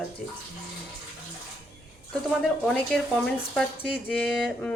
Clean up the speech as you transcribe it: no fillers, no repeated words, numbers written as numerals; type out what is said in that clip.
তো তোমাদের অনেকের কমেন্টস পাচ্ছি যে।